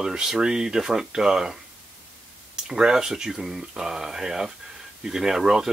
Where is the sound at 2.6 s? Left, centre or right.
Centre.